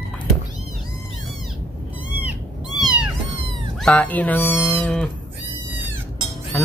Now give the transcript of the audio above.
Tae ng